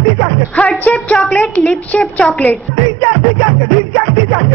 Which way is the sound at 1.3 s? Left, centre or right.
Left.